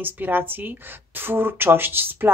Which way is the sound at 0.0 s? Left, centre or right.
Right.